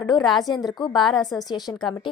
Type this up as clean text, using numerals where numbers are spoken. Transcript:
రాజేంద్రకు bar association committee.